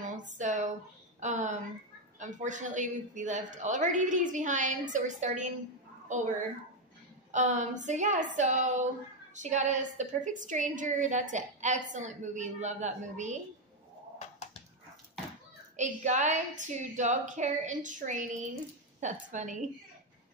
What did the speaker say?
So, unfortunately, we left all of our DVDs behind, so we're starting over. So she got us The Perfect Stranger. That's an excellent movie. Love that movie. A Guide to Dog Care and Training. That's funny.